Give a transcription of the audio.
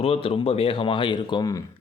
Growth ரொம்ப வேகமாக இருக்கும்.